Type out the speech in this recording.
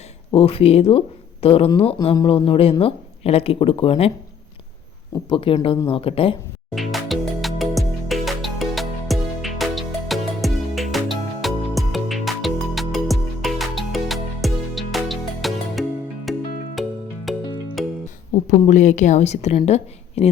Of ചെയ്തു, തുറന്നു. നമ്മൾ ഒന്നുകൂടെ ഒന്ന് ഇളക്കി കൊടുക്കുവാണേ. ഉപ്പൊക്കെ ഉണ്ടോ എന്ന് നോക്കട്ടെ. ഉപ്പും പുളിയൊക്കെ ആവശ്യത്തിനുണ്ട്. ഇനി.